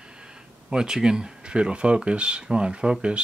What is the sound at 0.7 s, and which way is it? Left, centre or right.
Speech, centre.